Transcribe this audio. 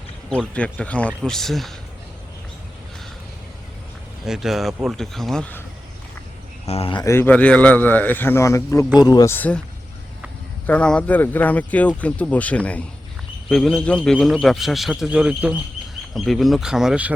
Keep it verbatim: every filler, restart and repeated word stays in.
Poultry একটা খামার করছে, এটা পোলট্রি খামার। হ্যাঁ, এই বাড়িওয়ালার এখানে অনেকগুলো গরু আছে, কারণ আমাদের গ্রামে কেউ কিন্তু বসে নেই, বিভিন্ন জন বিভিন্ন ব্যবসার সাথে জড়িত, বিভিন্ন খামারের সাথে।